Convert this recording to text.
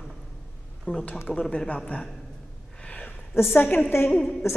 And we'll talk a little bit about that. The second